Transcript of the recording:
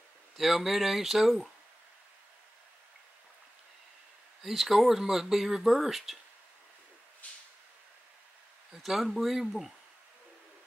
Tell me it ain't so. These scores must be reversed. It's unbelievable.